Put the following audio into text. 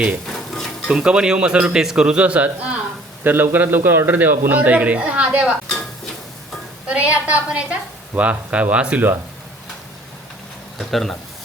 तुमका पण येऊ मसालो टेस्ट करूचो असात तर लवकरात लवकर ऑर्डर द्यावा पूनम ताईकडे. हा, देवा. तर हे आता आपण याच्यात वा, काय वास इलो हा. खतरनाक.